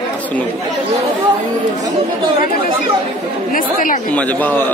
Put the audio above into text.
असू नको. नसतं लागत. माझ्या भावा.